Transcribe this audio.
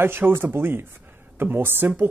I chose to believe the most simple